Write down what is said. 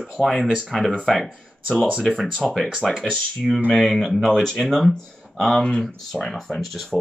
Applying this kind of effect to lots of different topics, like assuming knowledge in them. Sorry, my phone's just fallen.